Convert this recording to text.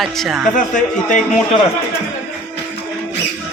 कसं असतं, इथं एक मोटर असते.